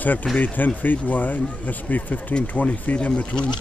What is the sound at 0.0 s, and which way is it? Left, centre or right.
Speech, left.